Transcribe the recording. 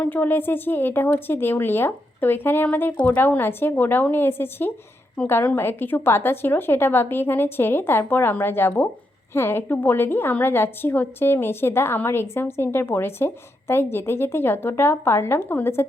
চলে এসেছি, এটা হচ্ছে দেউলিয়া। তো এখানে আমাদের গোডাউন আছে, গোডাউনে এসেছি কারণ কিছু পাতা ছিল সেটা বাপি এখানে ছেড়ে তারপর আমরা যাব। হ্যাঁ, একটু বলে দিই, আমরা যাচ্ছি হচ্ছে মেছেদা, আমার এক্সাম সেন্টার পড়েছে, তাই যেতে যেতে যতটা পারলাম তোমাদের সাথে।